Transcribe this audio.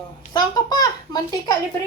Saan ka pa? Mantika, libre.